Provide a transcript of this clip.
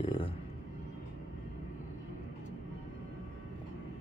Here.